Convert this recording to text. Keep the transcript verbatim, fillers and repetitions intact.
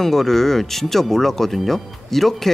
거를 진짜 몰랐거든요. 이렇게.